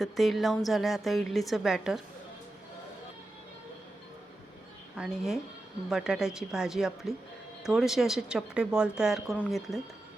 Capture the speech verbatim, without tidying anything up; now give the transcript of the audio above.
तर तेल लावून झालं आहे, आता इडलीचं बॅटर आणि हे बटाट्याची भाजी आपली. थोडेसे असे चपटे बॉल तयार करून घेतलेत.